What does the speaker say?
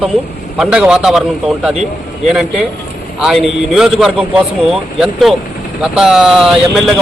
పండగ వాతావరణంతో ఉంటుంది. ఏనంటే ఆయన ఈ నియోజకవర్గం కోసము ఎంతో గత ఎమ్మెల్యేగా.